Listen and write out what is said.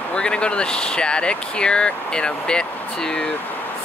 We're gonna go to the Shattuck here in a bit to